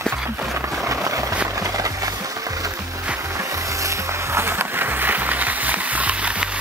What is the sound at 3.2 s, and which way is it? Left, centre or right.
Music, right.